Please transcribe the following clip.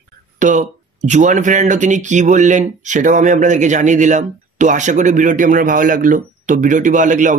তো জুয়ান ফেরান্ডো তিনি কি বললেন সেটাও আমি আপনাদেরকে জানিয়ে দিলাম। তো আশা করি ভিডিওটি আপনার ভালো লাগলো। তো ভিডিওটি ভালো লাগলে।